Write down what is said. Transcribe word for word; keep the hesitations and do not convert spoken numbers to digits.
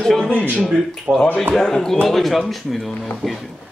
Onun için bir parça. Tabii canım. Okulda da çalmış mıydı onu o gece?